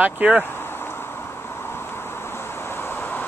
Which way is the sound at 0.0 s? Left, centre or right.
Right.